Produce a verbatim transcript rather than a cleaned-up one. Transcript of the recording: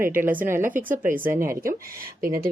റീറ്റെയിലേഴ്സിനും എല്ലാം fixed price തന്നെ ആയിരിക്കും. പിന്നെ.